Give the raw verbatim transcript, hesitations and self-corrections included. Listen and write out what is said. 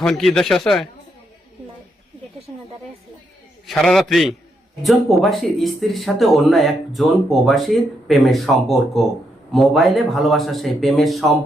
এখন কি দেশে আছে? না, গেটের সামনে দাঁড়িয়ে ছিলাম। সারা রাত্রি। একজন প্রবাসীর স্ত্রীর সাথে অন্য একজন প্রবাসীর প্রেমের সম্পর্ক, মোবাইলে ভালোবাসা, সেই প্রেমের সম্পর্ক।